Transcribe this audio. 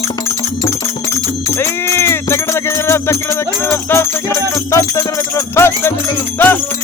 ఏయ్, తగిడ తగిడ తగిడ తగిడ తగిడ తగిడ తగిడ.